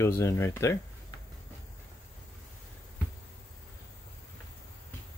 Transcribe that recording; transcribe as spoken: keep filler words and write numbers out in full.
Goes in right there.